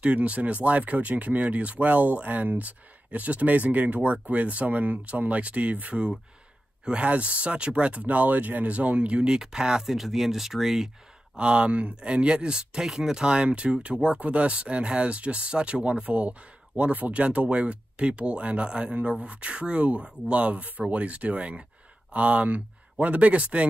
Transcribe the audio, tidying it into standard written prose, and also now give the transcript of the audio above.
Students in his live coaching community as well, and it's just amazing getting to work with someone like Steve who has such a breadth of knowledge and his own unique path into the industry, and yet is taking the time to work with us and has just such a wonderful, wonderful, gentle way with people and a true love for what he's doing. One of the biggest things